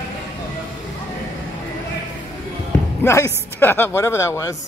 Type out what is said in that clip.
Nice, whatever that was.